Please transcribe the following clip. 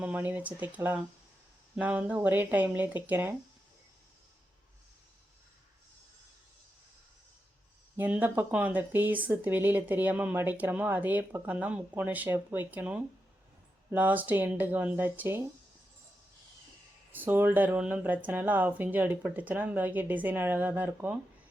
மணி வச்சு தைக்கலாம். நான் வந்து ஒரே டைம்லேயே தைக்கிறேன். எந்த பக்கம் அந்த பீஸு வெளியில் தெரியாமல் மடிக்கிறோமோ அதே பக்கம்தான் முக்கோண ஷேப் வைக்கணும். லாஸ்ட்டு எண்டுக்கு வந்தாச்சு. ஷோல்டர் ஒன்றும் பிரச்சனை இல்லை. 1/2 இன்ச்சு அடிபட்டுச்சுன்னா பாக்கி டிசைன் அழகாக தான் இருக்கும்.